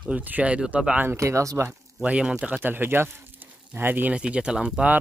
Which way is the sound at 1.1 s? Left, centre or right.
Right.